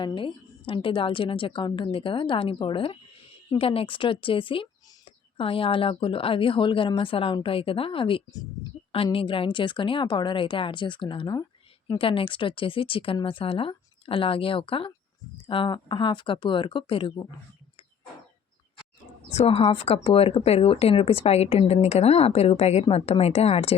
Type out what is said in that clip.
అండి. అంటే దాల్చిన చెక్క ఉంటుంది కదా, దాని పౌడర్. ఇంకా నెక్స్ట్ వచ్చేసి యాలకులు, అవి హోల్ గరం మసాలా ఉంటాయి కదా, అవి అన్నీ గ్రైండ్ చేసుకొని ఆ పౌడర్ అయితే యాడ్ చేసుకున్నాను. ఇంకా నెక్స్ట్ వచ్చేసి చికెన్ మసాలా, అలాగే ఒక హాఫ్ కప్పు వరకు పెరుగు. So half cup వరకు పెరుగు, 10 రూపీస్ ప్యాకెట్ ఉంటుంది కదా, ఆ పెరుగు ప్యాకెట్ మొత్తం అయితే యాడ్.